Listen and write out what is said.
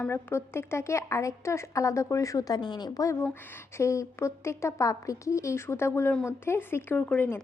আমরা প্রত্যেকটাকে আরেকটা আলাদা করে সুতা নিয়ে নেব এবং সেই প্রত্যেকটা পাপড়িকে এই সুতাগুলোর মধ্যে সিকিউর করে নিতে।